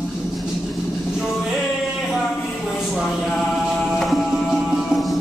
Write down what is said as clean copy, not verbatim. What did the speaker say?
Yo deja mi hueso allá.